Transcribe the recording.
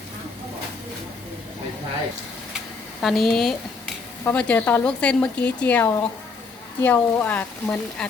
ไม่ใช่ ตอนนี้ ก็มาเจอตอนลวกเส้นเมื่อกี้เจียว เหมือน